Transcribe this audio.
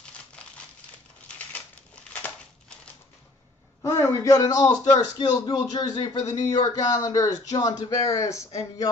All right, we've got an All-Star Skills dual jersey for the New York Islanders, John Tavares and